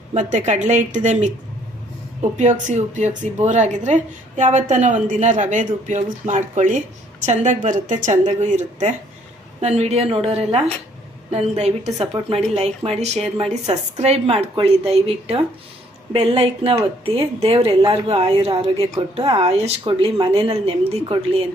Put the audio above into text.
ಮತ್ತು ಕಡಲೆ ಹಿಟ್ಟಿದೆ ಉಪಯೋಗಿಸಿ ಉಪಯೋಗಿಸಿ ಬೋರ್ ಆಗಿದ್ರೆ ಯಾವತ್ತನ ಒಂದಿನ ರವೆದು ಉಪಯೋಗ ಮಾಡ್ಕೊಳ್ಳಿ. ಚೆಂದಾಗಿ ಬರುತ್ತೆ, ಚೆಂದಾಗೂ ಇರುತ್ತೆ. ನನ್ನ ವಿಡಿಯೋ ನೋಡೋರೆಲ್ಲ ನನಗೆ ದಯವಿಟ್ಟು ಸಪೋರ್ಟ್ ಮಾಡಿ, ಲೈಕ್ ಮಾಡಿ, ಶೇರ್ ಮಾಡಿ, ಸಬ್ಸ್ಕ್ರೈಬ್ ಮಾಡ್ಕೊಳ್ಳಿ. ದಯವಿಟ್ಟು ಬೆಲ್ಲೈಕ್ನ ಒತ್ತಿ. ದೇವ್ರೆಲ್ಲರಿಗೂ ಆಯುರ ಆರೋಗ್ಯ ಕೊಟ್ಟು ಆಯುಷ್ ಕೊಡಲಿ, ಮನೆಯಲ್ಲಿ ನೆಮ್ಮದಿ ಕೊಡಲಿ.